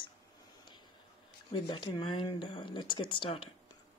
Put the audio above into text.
With that in mind, let's get started.